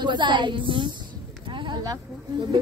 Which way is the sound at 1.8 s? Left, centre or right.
Right.